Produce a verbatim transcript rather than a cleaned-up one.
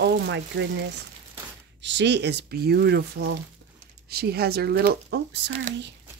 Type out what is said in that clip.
Oh my goodness. She is beautiful. She has her little, oh, sorry.